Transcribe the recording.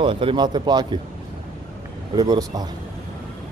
Tady máte pláky. Libor A.